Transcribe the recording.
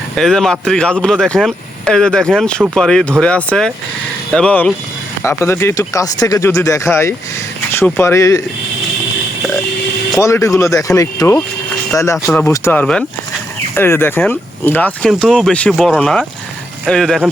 এই যে মাতৃ গাছগুলো দেখেন, এই যে দেখেন সুপারি ধরে আছে। এবং আপনাদেরকে একটু কাছ থেকে যদি দেখাই সুপারি কোয়ালিটিগুলো দেখেন একটু, তাহলে আপনারা বুঝতে পারবেন। এই যে দেখেন গাছ কিন্তু বেশি বড় না, এই যে দেখেন।